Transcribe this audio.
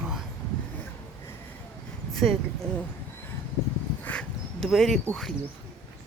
Це двері у хлів.